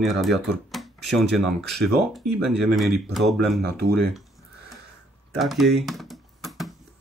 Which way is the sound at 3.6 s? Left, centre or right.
Right.